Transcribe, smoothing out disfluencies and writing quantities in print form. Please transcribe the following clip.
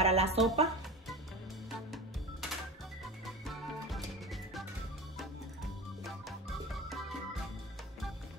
Para la sopa.